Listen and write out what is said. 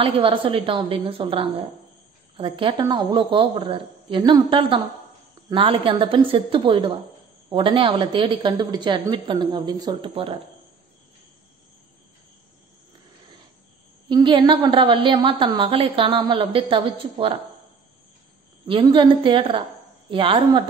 நாளைக்கு வர சொல்லிட்டோம் அப்படின்னு சொல்கிறாங்க. அதை கேட்டோன்னா அவ்வளோ கோவப்படுறாரு. என்ன முட்டாள்தனம், நாளைக்கு அந்த பெண் செத்து போயிடுவா, உடனே அவளை தேடி கண்டுபிடிச்சு அட்மிட் பண்ணுங்க அப்படின்னு சொல்லிட்டு போறாரு. இங்கே என்ன பண்றா வள்ளியம்மா, தன் மகளை காணாமல் அப்படியே தவிச்சு போறா. எங்கன்னு தேடுறா, யாரும்.